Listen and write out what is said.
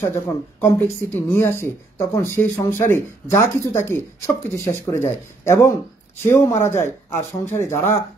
যখন কমপ্লেক্সিটি নিয়ে আসে, তখন সেই সংসারে যা কিছু তাকে সব কিছু শেষ করে যায় এবং সেও মারা যায়। আর সংসারে যারা